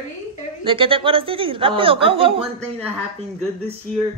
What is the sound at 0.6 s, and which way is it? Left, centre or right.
A woman's voice, centre.